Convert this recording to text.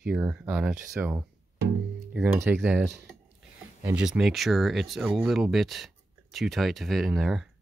here on it, so you're going to take that and just make sure it's a little bit too tight to fit in there.